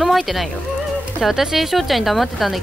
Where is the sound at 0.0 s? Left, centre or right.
Centre.